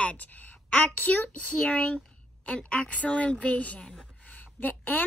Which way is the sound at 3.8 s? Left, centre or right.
Centre.